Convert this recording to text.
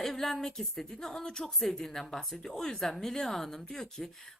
Evlenmek istediğini, onu çok sevdiğinden bahsediyor. O yüzden Meliha Hanım diyor ki